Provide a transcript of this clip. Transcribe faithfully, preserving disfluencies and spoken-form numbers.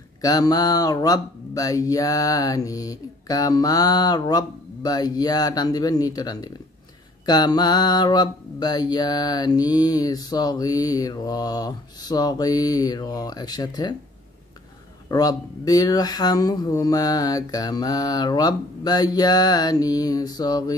কামা রব্বায়ানি, কামা রব্বাইয়া টান দিবেন, নিচে টান দিবেন। কামা রব্বায়ানি সগীরা, সগীরা একসাথে। রব্বির হামহুমা কামা রব্বায়ানি সগীরা।